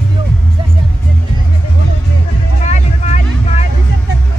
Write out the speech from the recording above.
जैसे अभी देख रहे हैं।